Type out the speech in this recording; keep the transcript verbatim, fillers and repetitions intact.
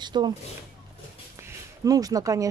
Что нужно, конечно.